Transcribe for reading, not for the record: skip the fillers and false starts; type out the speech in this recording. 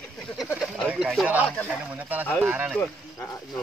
അത് കിട്ടും.